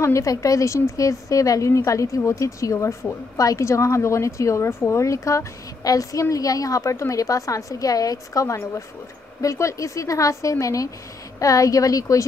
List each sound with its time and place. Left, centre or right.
0.0 s a woman's voice: left